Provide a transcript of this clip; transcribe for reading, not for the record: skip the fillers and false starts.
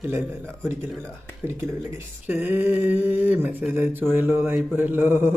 ഇല്ല ഇല്ല ഇല്ല, ഒരിക്കലുമില്ല, ഒരിക്കലുമില്ല ഗൈസ്. മെസ്സേജ് അയച്ചു പോയല്ലോ, ഇതായിപ്പോയല്ലോ.